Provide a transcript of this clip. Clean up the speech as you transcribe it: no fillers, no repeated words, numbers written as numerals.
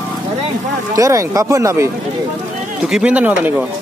Dereng, babon tapi. Dugi pinten ngoten niku?